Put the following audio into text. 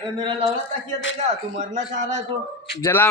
अरे मेरा लौड़ा तकिया देगा, तू मरना चाह रहा है तो। जला।